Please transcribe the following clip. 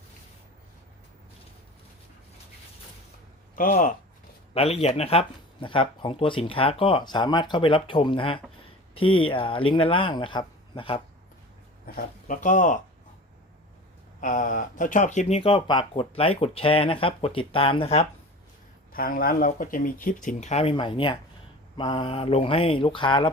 ก็ รายละเอียดนะครับของตัวสินค้าก็สามารถเข้าไปรับชมนะฮะ ที่ลิงก์ด้านล่างนะครับ แล้วก็ ถ้าชอบคลิปนี้ก็ฝากกดไลค์กดแชร์นะครับ กดติดตามนะครับ ทางร้านเราก็จะมีคลิปสินค้าใหม่ๆเนี่ย มาลงให้ลูกค้ารับ